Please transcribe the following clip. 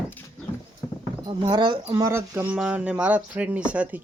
અમારા જ ગામમાં અને મારા જ ફ્રેન્ડની સાથે.